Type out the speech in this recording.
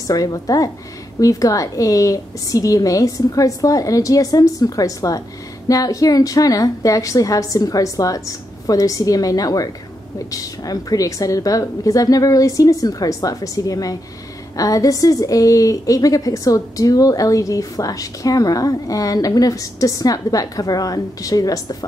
Sorry about that. We've got a CDMA SIM card slot and a GSM SIM card slot. Now here in China, they actually have SIM card slots for their CDMA network, which I'm pretty excited about because I've never really seen a SIM card slot for CDMA. This is a 8 megapixel dual LED flash camera, and I'm going to just snap the back cover on to show you the rest of the phone.